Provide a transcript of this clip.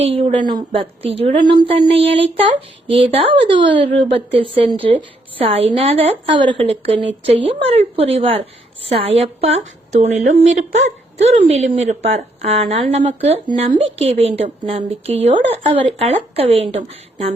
நம்பிக்கையுடனும் பக்தியுடனும் தன்னை அழைத்தால் ஏதாவது ஒரு ரூபத்தில் சென்று சாய்நாதர் அவர்களுக்கு நிச்சயம் அருள் புரிவார். சாயப்பா தூணிலும் இருப்பார், துரும்பிலும் இருப்பார். ஆனால் நமக்கு நம்பிக்கை வேண்டும். நம்பிக்கையோடு அவரை அளக்க வேண்டும்.